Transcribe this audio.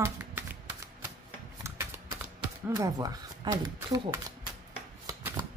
On va voir. Allez, taureau.